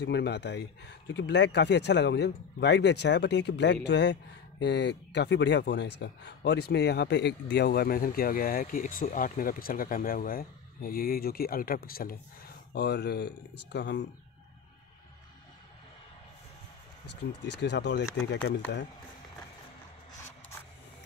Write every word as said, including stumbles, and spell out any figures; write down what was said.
Segment में आता है ये, जो कि ब्लैक काफ़ी अच्छा लगा मुझे, वाइट भी अच्छा है, बट ये कि ब्लैक जो है काफ़ी बढ़िया फ़ोन है इसका। और इसमें यहाँ पे एक दिया हुआ है, मेंशन किया गया है कि एक सौ आठ मेगापिक्सल का कैमरा हुआ है ये, जो कि अल्ट्रा पिक्सल है। और इसका हम इसके इसके साथ और देखते हैं क्या क्या मिलता है।